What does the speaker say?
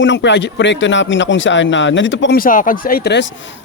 Unang proyekto namin na kung saan nandito po kami sa Cagsay 3.